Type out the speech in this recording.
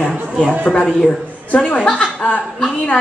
Yeah, for about a year. So anyway, Nini and I.